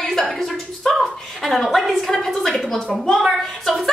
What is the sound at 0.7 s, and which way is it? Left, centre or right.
A woman's voice, centre.